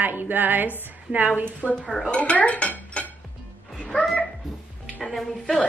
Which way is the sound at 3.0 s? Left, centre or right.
Left.